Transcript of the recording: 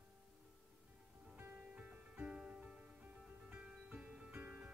(no speech)